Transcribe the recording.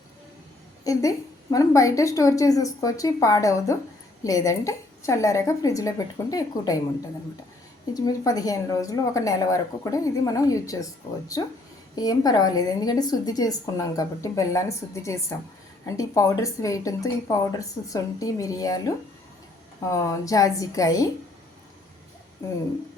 ఇది మనం బయట స్టోర్ చేసేసుకోవచ్చు, పాడవదు. లేదంటే చల్లారాక ఫ్రిడ్జ్లో పెట్టుకుంటే ఎక్కువ టైం ఉంటుంది అనమాట. ఇంచుమించు 15 రోజులు, ఒక నెల వరకు కూడా ఇది మనం యూజ్ చేసుకోవచ్చు. ఏం పర్వాలేదు, ఎందుకంటే శుద్ధి చేసుకున్నాం కాబట్టి, బెల్లాన్ని శుద్ధి చేసాం. అంటే ఈ పౌడర్స్ వేయటంతో, ఈ పౌడర్స్ శొంఠి, మిరియాలు, జాజికాయ.